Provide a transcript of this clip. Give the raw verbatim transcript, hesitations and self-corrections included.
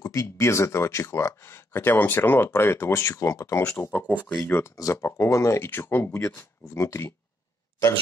Купить без этого чехла. Хотя вам все равно отправят его с чехлом, потому что упаковка идет запакованная и чехол будет внутри. Также